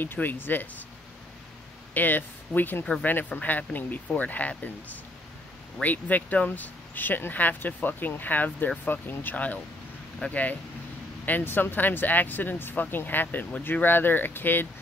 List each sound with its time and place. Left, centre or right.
0.0 s speech: left
2.0 s speech: left
5.8 s speech: left